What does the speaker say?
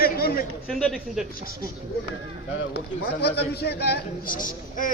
Synthetic, synthetic. महत्वाचा विषय काय?